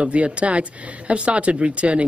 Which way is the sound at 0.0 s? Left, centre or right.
Right.